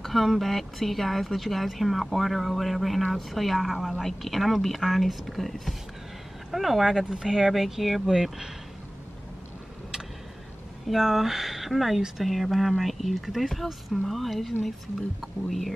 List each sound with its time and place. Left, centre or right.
0.1 s speech: centre
0.4 s speech: centre
7.1 s speech: right
7.3 s speech: centre
8.1 s speech: centre
11.0 s speech: centre